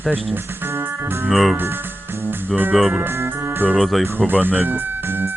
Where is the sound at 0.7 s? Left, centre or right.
Right.